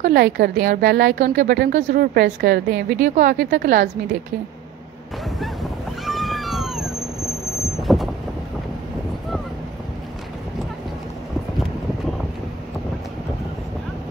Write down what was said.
को लाइक कर दें और बेल आइकन के बटन को ज़रूर प्रेस कर दें। वीडियो को आखिर तक लाजमी देखें।